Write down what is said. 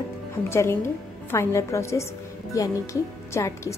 हम चलेंगे final process यानी कि चाट की।